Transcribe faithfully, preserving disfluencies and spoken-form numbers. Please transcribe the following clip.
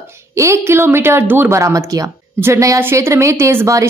एक किलोमीटर दूर बरामद किया। झिरनया क्षेत्र में तेज बारिश।